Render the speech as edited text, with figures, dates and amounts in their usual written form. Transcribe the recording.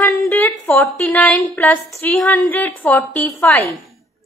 349 plus 345।